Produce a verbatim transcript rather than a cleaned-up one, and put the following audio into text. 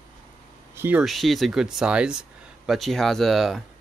He or she is a good size, but she has a